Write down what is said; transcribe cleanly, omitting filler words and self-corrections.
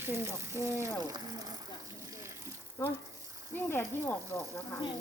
เป็นดอกแก้ว เนาะ ยิ่งแดดยิ่งออกดอกนะคะ